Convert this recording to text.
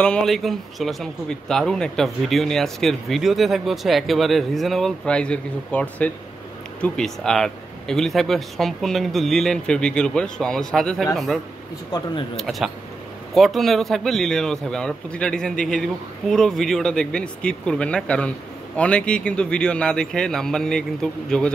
আসসালামু আলাইকুম, চলে আসলাম খুবই দারুণ একটা ভিডিও নিয়ে। আজকের ভিডিওতে থাকবে হচ্ছে একেবারে রিজনেবল প্রাইসের কিছু কট set 2 piece, আর এগুলি থাকবে সম্পূর্ণ কিন্তু লিলেন ফেব্রিকের উপরে। সো আমাদের সাথে থাকবেন, আমরা কিছু কটনের রয়েছে। আচ্ছা, কটনেরও থাকবে, লিলেনেরও থাকবে। আমরা প্রতিটা ডিজাইন দেখিয়ে দিব, পুরো ভিডিওটা দেখবেন, স্কিপ করবেন না, কারণ অনেকেই কিন্তু ভিডিও না দেখে নাম্বার নিয়ে কিন্তু যোগাযোগ।